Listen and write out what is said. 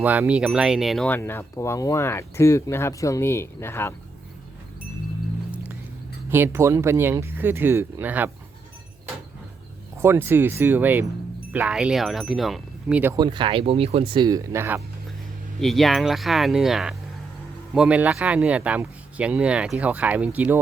ว่ามีกำไรแน่นอนนะครับ เพราะว่างัวถูกนะครับช่วงนี้นะครับ เหตุผลเป็นหยังคือถูกนะครับ คนซื้อซื้อไว้หลายแล้วนะครับพี่น้อง มีแต่คนขายบ่มีคนซื้อนะครับ อีกอย่างราคาเนื้อ บ่แม่นราคาเนื้อตามเขียงเนื้อที่เขาขายเป็นกิโล